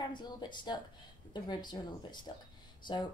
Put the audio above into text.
A little bit stuck, the ribs are a little bit stuck. So